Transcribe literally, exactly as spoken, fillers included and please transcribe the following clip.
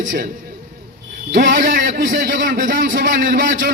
দু হাজার একুশে যখন বিধানসভা নির্বাচন।